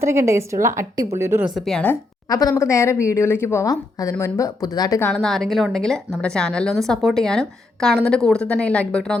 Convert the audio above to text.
അത്രയ്ക്കും ടേസ്റ്റുള്ള അടിപൊളി ഒരു റെസിപ്പിയാണ്. അപ്പോൾ നമുക്ക് നേരെ വീഡിയോയിലേക്ക് പോവാം. അതിന് മുൻപ് പുതുതായിട്ട് കാണുന്ന ആരെങ്കിലും ഉണ്ടെങ്കിൽ നമ്മുടെ ചാനലിലൊന്ന് സപ്പോർട്ട് ചെയ്യാനും കാണുന്നതിന്റെ കൂടുതൽ തന്നെ ഈ ലൈക്ക് ബട്ടൺ.